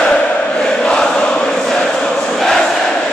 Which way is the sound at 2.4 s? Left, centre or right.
Centre.